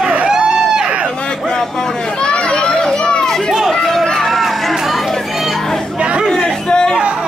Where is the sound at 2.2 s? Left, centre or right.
Left.